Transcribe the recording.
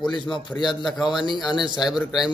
પોલીસમાં ફરિયાદ લખાવવાની અને સાયબર ક્રાઇમ.